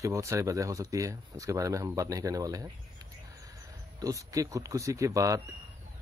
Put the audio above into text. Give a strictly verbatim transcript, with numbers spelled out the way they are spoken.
बहुत सारी वजह हो सकती है, उसके बारे में हम बात नहीं करने वाले हैं। तो उसके खुदकुशी के बाद।